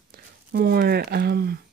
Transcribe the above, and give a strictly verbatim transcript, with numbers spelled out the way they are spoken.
More um,